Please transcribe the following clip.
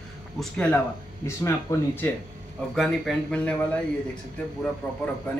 उसके अलावा इसमें आपको नीचे अफगानी पैंट मिलने वाला है, ये देख सकते हैं पूरा प्रॉपर अफगानी।